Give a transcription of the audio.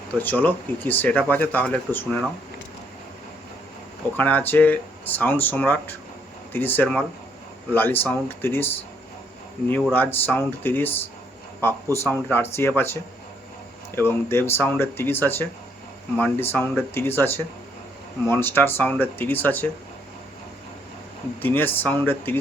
তো চলো, কী কী set up আছে তাহলে একটু শুনে নাও। ওখানে আছে সাউন্ড সম্রাট 30-এর মাল, লালি সাউন্ড 30, নিউ রাজ সাউন্ড 30, পাপ্পু সাউন্ডের RCF আছে এবং দেব সাউন্ডের 30 আছে, মান্ডি সাউন্ডের 30 আছে, মনস্টার সাউন্ডের 30 আছে, দীনেশ সাউন্ডের 30।